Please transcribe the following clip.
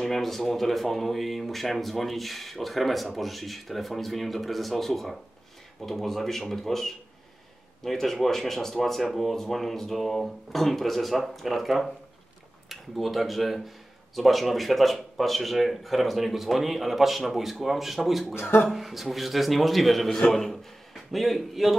Nie miałem ze sobą telefonu i musiałem dzwonić od Hermesa, pożyczyć telefon i dzwoniłem do prezesa Osucha, bo to było za Zawiszą Bydgoszcz. No i też była śmieszna sytuacja, bo dzwoniąc do prezesa Radka, było tak, że zobaczył na wyświetlacz, patrzy, że Hermes do niego dzwoni, ale patrzy na boisku, a on przecież na boisku gra. Więc mówi, że to jest niemożliwe, żeby dzwonił. No i